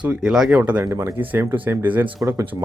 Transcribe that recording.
ఇలాగే ఉంటుందండి మనకి. Same to same designs కూడా కొంచెం.